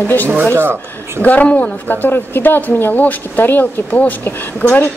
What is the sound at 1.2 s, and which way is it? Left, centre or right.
Speech, left.